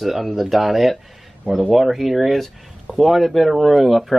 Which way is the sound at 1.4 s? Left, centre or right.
Right.